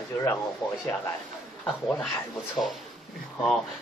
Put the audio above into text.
就让我活下来，啊，活得还不错，哦。